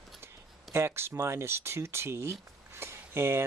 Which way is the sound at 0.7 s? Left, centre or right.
Right.